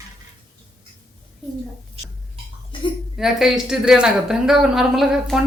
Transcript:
ಹಿಂಗ. ಯಾಕೆ ಇಷ್ಟಿದ್ರೆ ಏನಾಗುತ್ತೆ? ಹಂಗ ನಾರ್ಮಲಾಗಿ ಹಾಕೊಂಡು.